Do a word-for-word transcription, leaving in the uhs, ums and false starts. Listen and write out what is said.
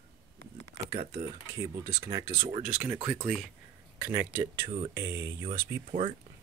I've got the cable disconnected, so we're just gonna quickly connect it to a U S B port.